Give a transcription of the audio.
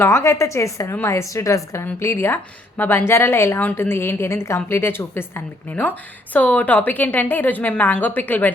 Blog అయితే చేస్తాను మా ఎస్టీ డ్రెస్ కంప్లీట్గా మా బంజారాలో ఎలా ఉంటుంది ఏంటి అనేది కంప్లీట్గా చూపిస్తాను మీకు నేను. సో టాపిక్ ఏంటంటే ఈరోజు మేము మ్యాంగో పిక్కలు.